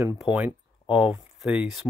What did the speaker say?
Point of the